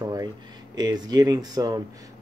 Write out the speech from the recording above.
Trying is getting some